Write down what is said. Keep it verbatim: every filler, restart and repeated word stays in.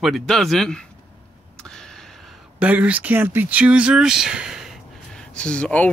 But it doesn't. Beggars can't be choosers. This is all.